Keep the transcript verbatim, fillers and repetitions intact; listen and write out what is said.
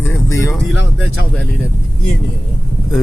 သေရော ဒီလောက်အသက်ခြောက်ဆယ်လေးနဲ့ပြင်းနေတယ်။